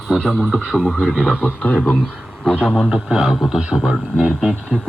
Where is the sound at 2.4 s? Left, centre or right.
Centre.